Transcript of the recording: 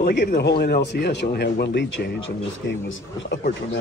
Well, they gave you the whole NLCS. You only had one lead change, and this game was a lot more dramatic.